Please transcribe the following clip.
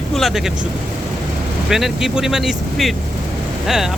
গুলা দেখেন শুধু, ফ্যানের কি পরিমাণ স্পিড। হ্যাঁ।